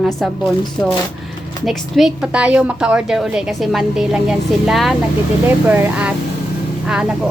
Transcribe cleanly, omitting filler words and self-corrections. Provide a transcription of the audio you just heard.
Sabon. So, next week pa tayo maka-order uli kasi Monday lang yan sila nagde-deliver at nag